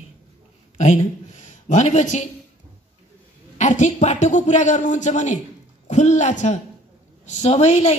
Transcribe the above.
होइन? भनेपछि आर्थिक पाटोको कुरा गर्नुहुन्छ भने खुल्ला छ सबैलाई।